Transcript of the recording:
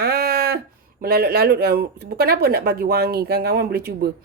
Melalut-lalut. Bukan apa, nak bagi wangi. Kawan-kawan boleh cuba.